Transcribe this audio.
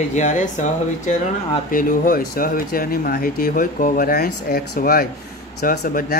જ્યારે સહવિચરણ આપેલું હોય, સહવિચરણની માહિતી હોય, કોવરાયન્સ એક્સ વાય સહસંબંધના.